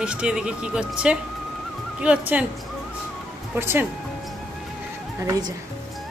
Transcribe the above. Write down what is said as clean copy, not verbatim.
মিষ্টি এদিকে কি করছে, কি করছেন, পড়ছেন? আর এই যে।